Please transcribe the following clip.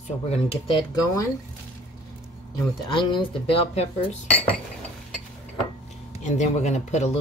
So we're going to get that going. And with the onions, the bell peppers. And then we're going to put a little